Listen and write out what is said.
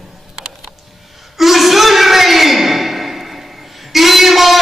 Üzülmeyin. İman.